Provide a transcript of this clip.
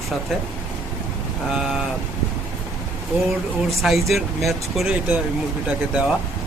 সাথে। ওর সাইজের ম্যাচ করে এটা মুরগিটাকে দেওয়া।